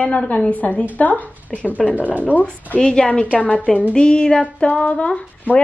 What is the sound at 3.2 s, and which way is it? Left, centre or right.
Speech, left.